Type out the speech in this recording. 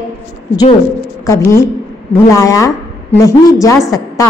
जो कभी भुलाया नहीं जा सकता।